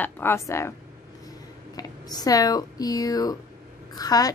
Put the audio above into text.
Up also. Okay, so you cut